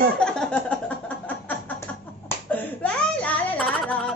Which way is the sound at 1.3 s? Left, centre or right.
Centre.